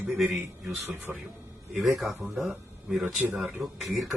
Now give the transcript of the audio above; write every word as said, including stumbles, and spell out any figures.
Be very useful for you. ఇవే కాకుండా మీరు వచ్చే దారిలో క్లియర్.